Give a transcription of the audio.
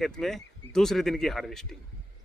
खेत में दूसरे दिन की हार्वेस्टिंग।